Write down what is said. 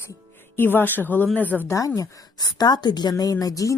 І ваше головне завдання – стати для неї надійним.